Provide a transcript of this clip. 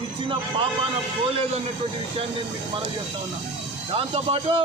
ఇచ్చిన పాపాన పోలేదన్నటువంటి విషయాన్ని నేను మీకు మనవి చేస్తా ఉన్నా. దాంతోపాటు.